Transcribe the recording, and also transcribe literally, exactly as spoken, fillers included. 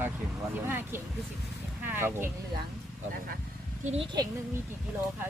ห้าเข่งวัน สิบห้าเข่งคือสิบสิบห้า ครับผม เข่งเหลือง ครับผม นะคะ ทีนี้เข่งหนึ่งมีกี่กิโลคะ